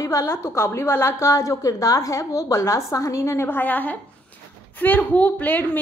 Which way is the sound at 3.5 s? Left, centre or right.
Left.